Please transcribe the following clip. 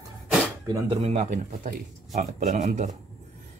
Pinandar mo yung makina, patay. Pangit pala ng andar.